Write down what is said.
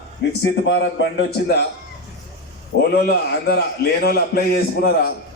వికసిత్ భారత్ బండి వచ్చిందా? ఓలోలు అందరు లేనోళ్ళు అప్లై చేసుకున్నారా?